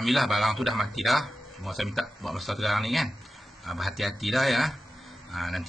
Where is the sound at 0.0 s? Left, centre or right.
Centre.